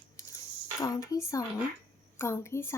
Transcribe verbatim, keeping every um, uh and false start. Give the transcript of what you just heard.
กองที่ สอง กองที่